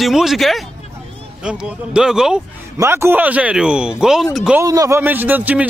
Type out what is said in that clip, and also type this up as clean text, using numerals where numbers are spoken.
De música, é? Dois gols. Dois gols. Marco Rogério. Gol novamente do time.